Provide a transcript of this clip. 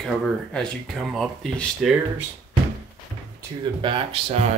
Cover as you come up these stairs to the back side.